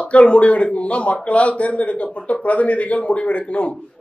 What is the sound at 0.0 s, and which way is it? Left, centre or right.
A man's voice, left.